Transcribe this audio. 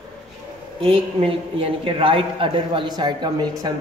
एक मिल्क यानी कि राइट अडर वाली साइड का मिल्क।